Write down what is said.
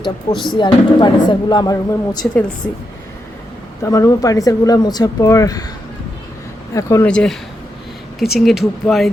করছি আর একটু ফার্নিচারগুলো আমার রুমে মুছে ফেলছি। তো আমার রুমে ফার্নিচারগুলো মোছার পর এখন ওই যে কিচেনে ঢুকবো। আর।